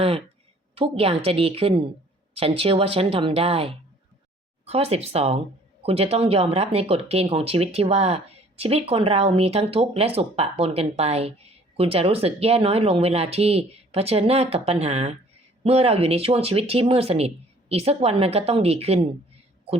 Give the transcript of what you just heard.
าก ทุกอย่างจะดีขึ้น ฉันเชื่อว่าฉันทำได้ ข้อ 12 คุณจะต้องยอมรับในกฎเกณฑ์ของชีวิตที่ว่า ชีวิตคนเรามีทั้งทุกข์และสุขปะปนกันไป คุณจะรู้สึกแย่น้อยลงเวลาที่เผชิญหน้ากับปัญหา เมื่อเราอยู่ในช่วงชีวิตที่มืดสนิท อีกสักวันมันก็ต้องดีขึ้น คุณ